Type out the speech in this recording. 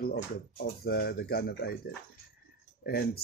Of the gun of Aidid. And